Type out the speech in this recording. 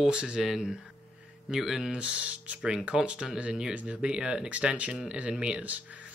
Force is in newtons, spring constant is in newtons per meter, and extension is in meters.